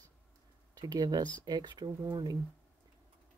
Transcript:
To give us extra warning.